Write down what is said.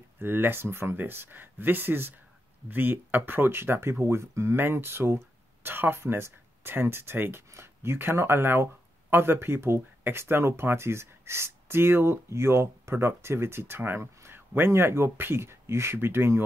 lesson from this. This is the approach that people with mental toughness tend to take. You cannot allow other people, external parties, steal your productivity time. When you're at your peak, you should be doing your